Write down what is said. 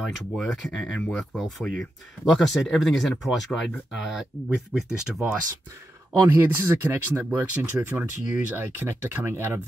Going to work and work well for you. Like I said, everything is enterprise grade with this device. On here, this is a connection that works into if you wanted to use a connector coming out of